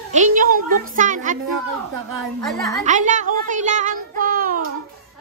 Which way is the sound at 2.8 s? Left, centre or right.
Right.